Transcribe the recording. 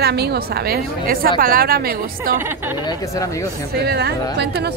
Amigos, a ver, esa palabra me gustó. Sí, hay que ser amigos siempre. Sí, ¿verdad? Cuéntenos.